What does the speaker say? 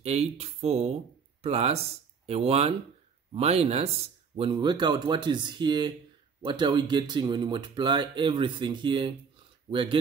8, 4 plus a 1 minus, when we work out what is here, what are we getting when we multiply everything here? We are getting